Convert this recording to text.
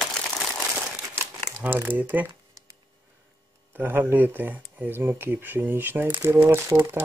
Галеты. Это галеты из муки пшеничной первого сорта.